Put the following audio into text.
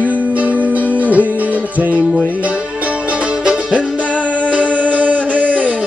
You in a tame way, and I.